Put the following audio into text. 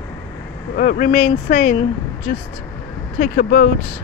Remain sane, just take a boat.